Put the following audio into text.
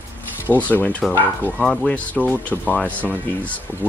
Also went to our local hardware store to buy some of these